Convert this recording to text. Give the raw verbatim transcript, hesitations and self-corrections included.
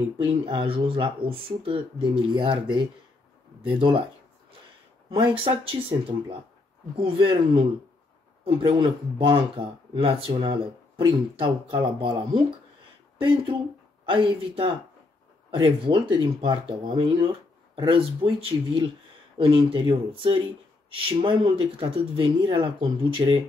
Pâini a ajuns la o sută de miliarde de dolari. Mai exact, ce se întâmpla? Guvernul împreună cu Banca Națională printau ca la balamuc pentru a evita revolte din partea oamenilor, război civil în interiorul țării și mai mult decât atât venirea la conducere.